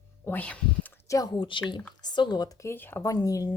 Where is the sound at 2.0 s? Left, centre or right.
Left.